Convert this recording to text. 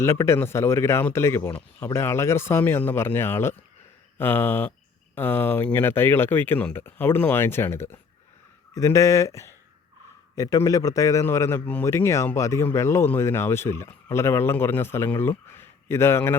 കല്ലപ്പെട്ടി എന്ന സ്ഥലം ഒരു ഗ്രാമത്തിലേക്ക് പോകണം. അവിടെ അളഗർസ്വാമി എന്ന് പറഞ്ഞ ആൾ ഇങ്ങനെ തൈകളൊക്കെ വിൽക്കുന്നുണ്ട്. അവിടുന്ന് വാങ്ങിച്ചതാണിത്. ഇതിന്റെ ഏറ്റവും വലിയ പ്രത്യേകത എന്ന് പറയുന്നത് മുരിങ്ങയാകുമ്പോൾ അധികം വെള്ളമൊന്നും ഇതിനാവശ്യമില്ല. വളരെ വെള്ളം കുറഞ്ഞ സ്ഥലങ്ങളിലും ഇത് അങ്ങനെ.